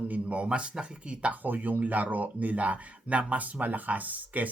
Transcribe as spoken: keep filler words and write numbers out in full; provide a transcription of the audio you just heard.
Mo, mas nakikita ko yung laro nila na mas malakas kaysa